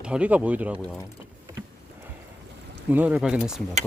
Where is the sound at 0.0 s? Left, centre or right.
Centre.